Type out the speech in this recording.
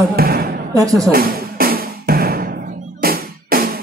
Exercise.